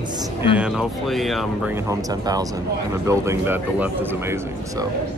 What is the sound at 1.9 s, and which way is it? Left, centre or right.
A man's voice, centre.